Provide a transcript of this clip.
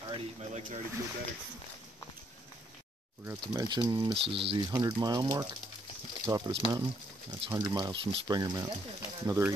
My legs already feel better. Forgot to mention, this is the 100-mile mark at the top of this mountain. That's 100 miles from Sprenger Mountain. Another